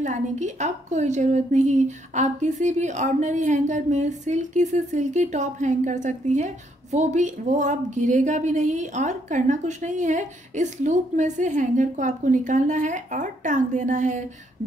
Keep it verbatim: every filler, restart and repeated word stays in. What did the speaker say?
लाने की अब कोई ज़रूरत नहीं। आप किसी भी ऑर्डिनरी हैंगर में सिल्की से silkie top hang कर सकती हैं, वो भी वो अब गिरेगा भी नहीं और करना कुछ नहीं है। इस लूप में से हैंगर को आपको निकालना है और टांग देना है।